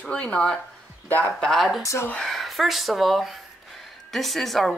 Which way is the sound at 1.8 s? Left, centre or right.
Left.